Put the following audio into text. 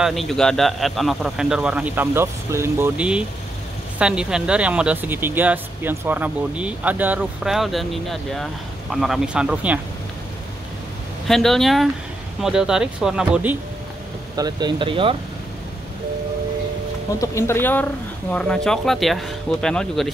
Ini juga ada add-on over fender warna hitam doff keliling body, stand defender yang model segitiga, spion warna body, ada roof rail, dan ini ada panoramic sunroofnya. Handle-nya model tarik warna body. Kita lihat ke interior. Untuk interior warna coklat ya, wood panel juga di